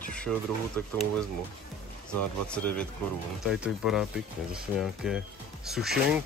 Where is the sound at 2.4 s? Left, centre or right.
Centre.